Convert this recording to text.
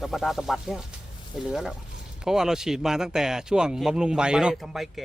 ธรรมดาตะบัดเนี่ยไม่เหลือแล้ว เพราะว่าเราฉีดมาตั้งแต่ช่วงบำรุงใบเนาะ ทำใบแก่